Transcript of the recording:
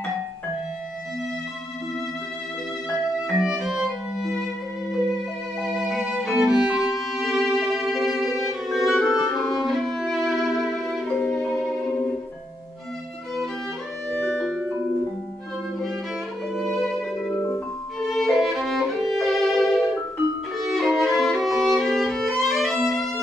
(no speech)